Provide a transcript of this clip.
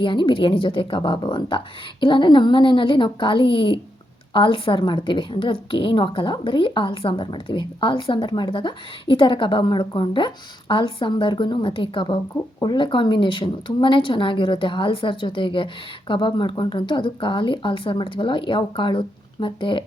ಬಿರಿಯಾನಿ, ಬಿರಿಯಾನಿ ಜೊತೆ ಕಬಾಬು ಅಂತ. ಇಲ್ಲಾಂದರೆ ನಮ್ಮ ಮನೆಯಲ್ಲಿ ನಾವು ಖಾಲಿ ಹಾಲು ಸಾರು ಮಾಡ್ತೀವಿ. ಅಂದರೆ ಅದಕ್ಕೆ ಏನು ಹಾಕಲ್ಲ, ಬರೀ ಹಾಲು ಸಾಂಬಾರು ಮಾಡ್ತೀವಿ. ಹಾಲು ಸಾಂಬಾರು ಮಾಡಿದಾಗ ಈ ಥರ ಕಬಾಬ್ ಮಾಡಿಕೊಂಡ್ರೆ ಹಾಲು ಸಾಂಬಾರ್ಗೂ ಮತ್ತು ಕಬಾಬ್ಗೂ ಒಳ್ಳೆ ಕಾಂಬಿನೇಷನ್ನು, ತುಂಬಾ ಚೆನ್ನಾಗಿರುತ್ತೆ. ಹಾಲು ಸಾರು ಜೊತೆಗೆ ಕಬಾಬ್ ಮಾಡ್ಕೊಂಡ್ರಂತೂ ಅದು ಖಾಲಿ ಹಾಲು ಸಾರು ಮಾಡ್ತೀವಲ್ಲ, ಯಾವ ಕಾಳು ಮತ್ತು.